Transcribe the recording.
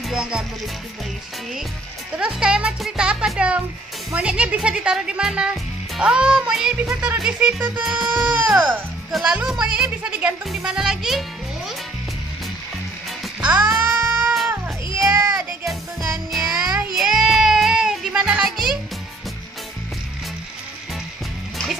Biar nggak berisik-berisik. Terus Kak Emma cerita apa dong? Monyetnya bisa ditaruh di mana? Oh, monyetnya bisa taruh di situ tuh. Lalu monyetnya bisa digantung di mana lagi? Ah, iya, ada gantungannya. Yeay, di mana lagi? Bisa.